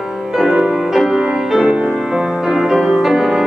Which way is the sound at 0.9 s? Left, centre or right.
Centre.